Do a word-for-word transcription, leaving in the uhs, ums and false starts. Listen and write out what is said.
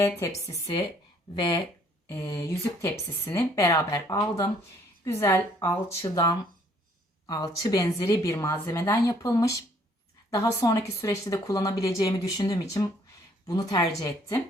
Tepsisi ve e, yüzük tepsisini beraber aldım. Güzel alçıdan, alçı benzeri bir malzemeden yapılmış. Daha sonraki süreçte de kullanabileceğimi düşündüğüm için bunu tercih ettim.